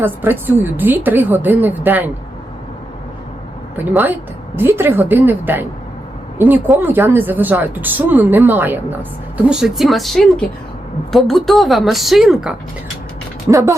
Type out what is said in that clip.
Працюю 2-3 години в день. Понімаєте? 2-3 години в день. І нікому я не заважаю. Тут шуму немає в нас. Тому що ці машинки, побутова машинка набагато.